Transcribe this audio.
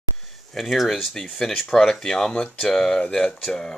And here is the finished product, the omelet that